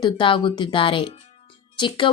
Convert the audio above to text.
ತುತ್ತಾಗುತ್ತಿದ್ದಾರೆ. ಚಿಕ್ಕ.